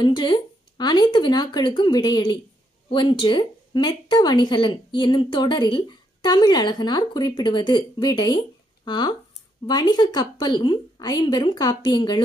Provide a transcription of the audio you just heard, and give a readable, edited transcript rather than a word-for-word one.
1. அனைத்து வினாக்களுக்கும் விடையளி. 1. மெத்த வணிகலன் என்னும் தொடரில் தமிழ் அழகனார் குறிப்பிடுவது. விடை ஆ. வணிக கப்பலும் ஐம்பெரும் காப்பியங்களும்.